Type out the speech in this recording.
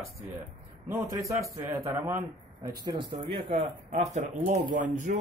Ну, «Троецарствие» — это роман XIV века, автор Ло Гуаньчжу.